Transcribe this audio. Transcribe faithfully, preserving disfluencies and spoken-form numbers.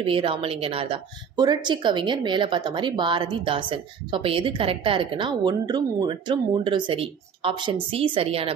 வே ராமலிங்கனார் தான். புரட்சி கவிஞர் மேலே பார்த்த மாதிரி பாரதிதாசன். ஸோ அப்போ எது கரெக்டாக இருக்குன்னா ஒன்றும் மற்றும் மூன்றும் சரி. ஆப்ஷன் சி சரியான.